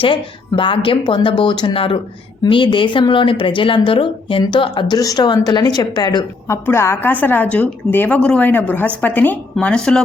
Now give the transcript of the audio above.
భాగ్యం పొందబోచున్నారు. మీ దేశంలోని ప్రజలందరూ ఎంతో అదృష్టవంతులని చెప్పాడు. అప్పుడు ఆకాశరాజు దేవగురువైన బృహస్పతిని మనసులో